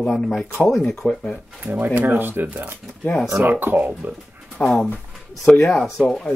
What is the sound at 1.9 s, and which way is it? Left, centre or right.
Speech, right.